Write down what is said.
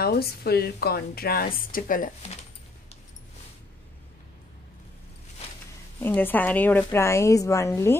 Blouse full contrast colour. இந்த சாரியோட price only.